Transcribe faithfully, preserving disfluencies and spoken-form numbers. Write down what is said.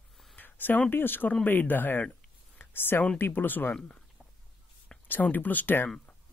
Seventy یَس چھُ کَرُن بیٚیہِ دَہ add. Seventy plus one, seventy plus ten.